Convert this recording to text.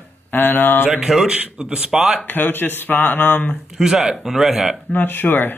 And is that Coach with the spot? Coach is spotting him. Who's that on the red hat? I'm not sure.